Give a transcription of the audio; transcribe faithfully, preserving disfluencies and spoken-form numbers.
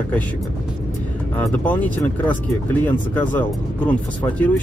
Заказчика. Дополнительно к краске клиент заказал грунт фосфатирующий.